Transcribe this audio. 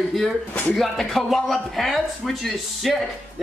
Here we got the koala pants, which is sick.